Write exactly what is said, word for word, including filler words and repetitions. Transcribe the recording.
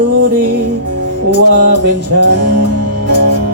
รู้ดี ว่าเป็นฉัน